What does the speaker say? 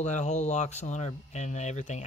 That whole lock cylinder and everything.